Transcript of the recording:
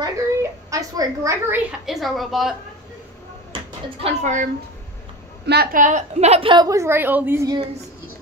Gregory, I swear, Gregory is a robot. It's confirmed. MatPat was right all these years.